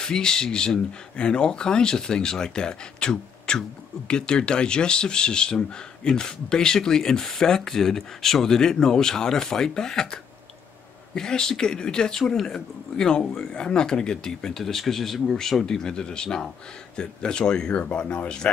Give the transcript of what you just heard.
Feces and all kinds of things like that to get their digestive system basically infected so that it knows how to fight back. It has to get, that's what, you know, I'm not going to get deep into this because we're so deep into this now that that's all you hear about now is